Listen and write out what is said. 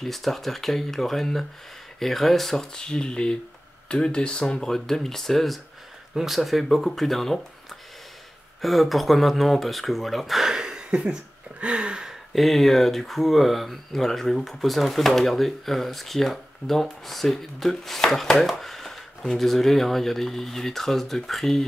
Les starters Kylo Ren et Rey sortis les 2 décembre 2016, donc ça fait beaucoup plus d'un an. Pourquoi maintenant? Parce que voilà. Et du coup, voilà, je vais vous proposer un peu de regarder ce qu'il y a dans ces deux starters. Donc désolé, hein, il y a des traces de prix.